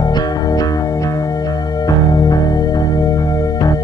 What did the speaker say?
(no speech)